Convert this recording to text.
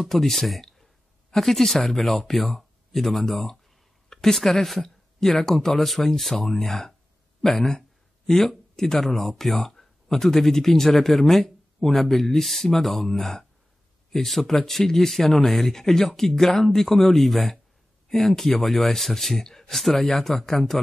Sotto di sé. A che ti serve l'oppio? Gli domandò. Piskarev gli raccontò la sua insonnia. Bene, io ti darò l'oppio, ma tu devi dipingere per me una bellissima donna. Che i sopraccigli siano neri e gli occhi grandi come olive. E anch'io voglio esserci, sdraiato accanto.